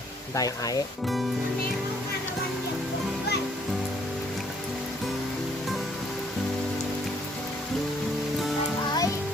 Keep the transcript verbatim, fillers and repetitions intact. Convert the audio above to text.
ไดไอซ์ แม่เข้ามาระวังเหยียบหัวด้วย